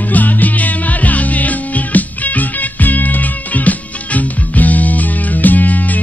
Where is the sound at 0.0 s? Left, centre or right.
Left.